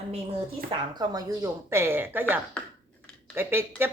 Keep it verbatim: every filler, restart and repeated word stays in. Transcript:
มันมีมือที่สามเข้ามายุยงแต่ก็อย่า ไปจะ